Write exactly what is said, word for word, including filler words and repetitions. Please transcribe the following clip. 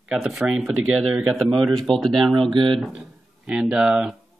Got the frame put together, got the motors bolted down real good, and uh,